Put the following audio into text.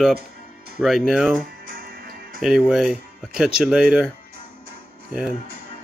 Up right now. Anyway, I'll catch you later, and.